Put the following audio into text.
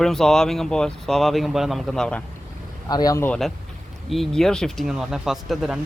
എപ്പോഴും സ്വാഭാവികം പോലെ നമുക്കെന്താ പറയുക, അറിയാവുന്ന പോലെ ഈ ഗിയർ ഷിഫ്റ്റിംഗ് എന്ന് പറഞ്ഞാൽ ഫസ്റ്റത്തെ രണ്ട്.